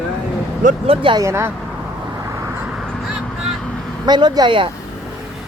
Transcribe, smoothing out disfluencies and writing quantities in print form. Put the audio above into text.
รถใหญ่อะนะ ไม่รถใหญ่อะ